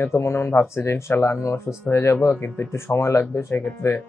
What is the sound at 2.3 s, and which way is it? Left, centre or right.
Speech, left.